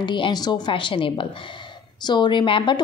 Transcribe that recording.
And so fashionable. So remember to